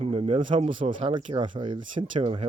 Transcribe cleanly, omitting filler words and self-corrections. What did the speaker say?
면사무소 산업계 가서 신청을 해.